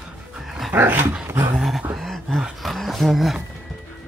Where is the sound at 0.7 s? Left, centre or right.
Right.